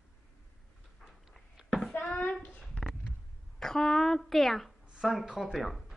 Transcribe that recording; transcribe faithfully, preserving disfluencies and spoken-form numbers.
cinq, trente et un. cinq, trente et un.